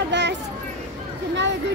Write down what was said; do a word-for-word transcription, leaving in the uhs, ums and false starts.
Guys, so now we're going.